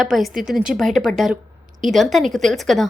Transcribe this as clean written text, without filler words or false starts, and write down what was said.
పై స్థితి నుంచి బయటపడ్డారు. ఇదంతా నీకు తెలుసు కదా.